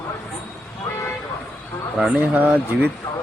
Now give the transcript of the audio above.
प्राणी हा जीवित.